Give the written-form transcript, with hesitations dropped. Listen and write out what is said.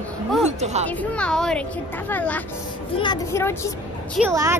Muito rápido. Teve uma hora que eu tava lá, do nada virou de lado.